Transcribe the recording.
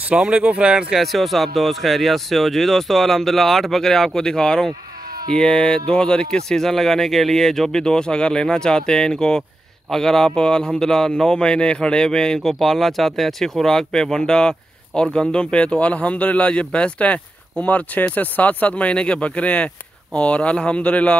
अस्सलाम वालेकुम फ्रेंड्स, कैसे हो सब दोस्त, खैरियत से हो? जी दोस्तों अल्हम्दुलिल्लाह 8 बकरे आपको दिखा रहा हूँ। ये 2021 सीज़न लगाने के लिए जो भी दोस्त अगर लेना चाहते हैं इनको, अगर आप अल्हम्दुलिल्लाह 9 महीने खड़े हुए हैं, इनको पालना चाहते हैं अच्छी खुराक पे, वंडा और गंदम पे, तो अल्हम्दुलिल्लाह ये बेस्ट है। उम्र 6 से 7-7 महीने के बकरे हैं और अल्हम्दुलिल्लाह।